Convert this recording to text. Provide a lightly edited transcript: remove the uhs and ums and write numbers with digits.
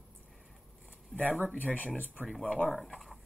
That reputation is pretty well earned.